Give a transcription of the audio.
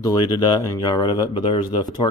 Deleted that and got rid of it, but there's the torque.